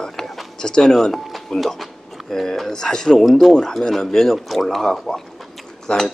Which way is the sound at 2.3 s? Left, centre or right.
Centre.